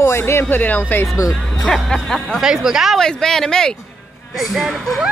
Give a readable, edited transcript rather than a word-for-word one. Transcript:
Then put it on Facebook. Facebook always banning me. They banning for what?